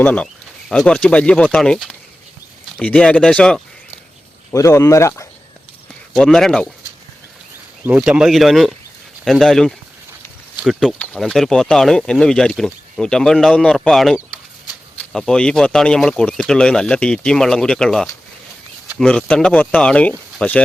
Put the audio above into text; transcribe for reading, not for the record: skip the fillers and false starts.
മൂന്നെണ്ണം. അത് കുറച്ച് വലിയ പോത്താണ്. ഇത് ഏകദേശം ഒരു ഒന്നര ഉണ്ടാവും. 150 കിലോന് എന്തായാലും കിട്ടും. അങ്ങനത്തെ ഒരു പോത്താണ് എന്ന് വിചാരിക്കുന്നു. 150 ഉണ്ടാവും ഉറപ്പാണ്. അപ്പോൾ ഈ പോത്താണ് നമ്മൾ കൊടുത്തിട്ടുള്ളത്. നല്ല തീറ്റയും വെള്ളം കൂടിയൊക്കെ ഉള്ളതാണ്. നിർത്തേണ്ട പോത്താണ്. പക്ഷേ.